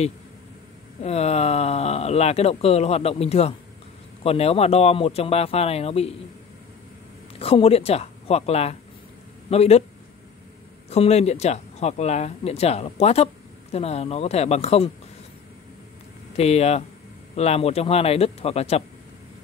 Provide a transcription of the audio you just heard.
Là cái động cơ nó hoạt động bình thường. Còn nếu mà đo một trong ba pha này nó bị không có điện trở, hoặc là nó bị đứt, không lên điện trở, hoặc là điện trở nó quá thấp, tức là nó có thể bằng không, thì là một trong hoa này đứt hoặc là chập.